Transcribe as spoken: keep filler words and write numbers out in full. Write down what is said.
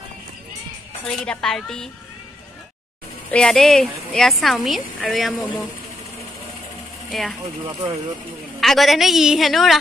এইকেইটা পাৰ্টি। এয়া দেই, এয়া চাওমিন আৰু এয়া ম'ম'। এয়া আগতে হেনো ই হেনো।